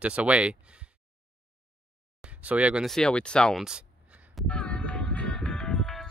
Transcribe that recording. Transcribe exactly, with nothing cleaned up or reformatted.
Away. So we are gonna see how it sounds.